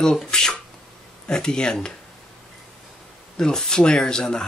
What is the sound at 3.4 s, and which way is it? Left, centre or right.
Speech, centre.